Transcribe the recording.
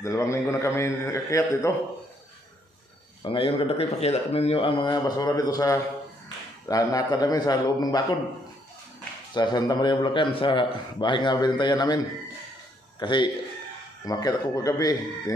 2 linggo na kami hindi nakakyat dito. Ngayon kadaki, pakita ko ninyo ang mga basura dito sa nata namin sa loob ng bakod. Sa Santa Maria, Bulacan, sa bahay nga binantayan namin. Kasi umakyat ako kagabi.